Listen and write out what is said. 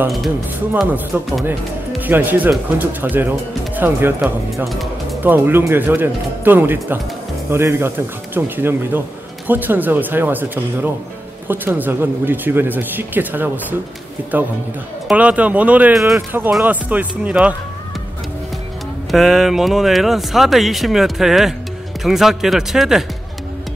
등 수많은 수도권의 기관시설 건축 자재로 사용되었다고 합니다. 또한 울릉도에 세워진 독돈 우리 땅, 노래비 같은 각종 기념비도 포천석을 사용했을 정도로 포천석은 우리 주변에서 쉽게 찾아볼 수 있다고 합니다. 올라갔던 모노레일을 타고 올라갈 수도 있습니다. 네, 모노레일은 420m의 경사길을 최대